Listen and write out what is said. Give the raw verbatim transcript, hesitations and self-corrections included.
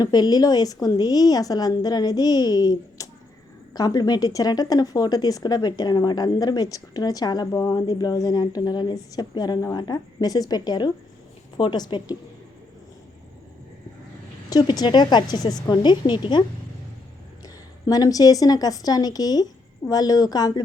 పెళ్ళిలో వేసుకుంది. అసలు అందరూ అనేది కాంప్లిమెంట్ ఇచ్చారంట. తను ఫోటో తీసి కూడా పెట్టారనమాట. అందరూ మెచ్చుకుంటున్నారు, చాలా బాగుంది బ్లౌజ్ అని అంటున్నారు అనేసి చెప్పారన్నమాట. మెసేజ్ పెట్టారు ఫొటోస్ పెట్టి. చూపించినట్టుగా కట్ చేసేసుకోండి నీట్గా. మనం చేసిన కష్టానికి వాళ్ళు కాంప్లిమెంట్.